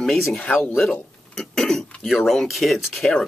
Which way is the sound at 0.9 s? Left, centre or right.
Centre.